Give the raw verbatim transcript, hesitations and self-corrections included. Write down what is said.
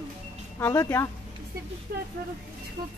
Al hadi al. İşte bir saat sonra çikolata.